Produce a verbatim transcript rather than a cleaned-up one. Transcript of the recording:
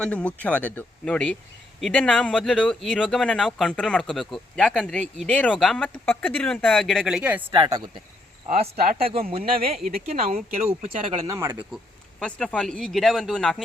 ಒಂದು ಮುಖ್ಯವಾದದ್ದು ನೋಡಿ, ಇದನ್ನು ಮೊದಲು ಈ ರೋಗವನ್ನು ನಾವು ಕಂಟ್ರೋಲ್ ಮಾಡ್ಕೋಬೇಕು. ಯಾಕಂದರೆ ಇದೇ ರೋಗ ಮತ್ತು ಪಕ್ಕದಲ್ಲಿರುವಂತಹ ಗಿಡಗಳಿಗೆ ಸ್ಟಾರ್ಟ್ ಆಗುತ್ತೆ. ಆ ಸ್ಟಾರ್ಟ್ ಆಗುವ ಮುನ್ನವೇ ಇದಕ್ಕೆ ನಾವು ಕೆಲವು ಉಪಚಾರಗಳನ್ನು ಮಾಡಬೇಕು. First of all, ಈ ಗಿಡ ಒಂದು ನಾಲ್ಕನೇ.